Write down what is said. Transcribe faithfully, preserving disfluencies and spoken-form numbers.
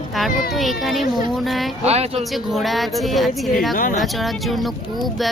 তারপর তো এখানে মোহনায় হচ্ছে ঘোড়া আছে, আর ছেলেরা ঘোড়া চড়ার জন্য খুব।